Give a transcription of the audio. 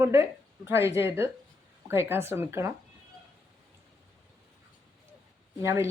കൊണ്ട് ട്രൈ ചെയ്ത് കഴിക്കാൻ ശ്രമിക്കണം. ഞാൻ വലിയ.